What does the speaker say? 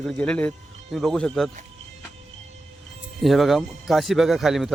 तिकडे गेलेले आहेत, तुम्ही बघू शकतात. हे बघा, काशी बघा खाली मित्र.